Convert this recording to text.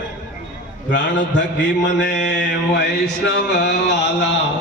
પ્રાણ થકી મને વૈષ્ણવ વાલા.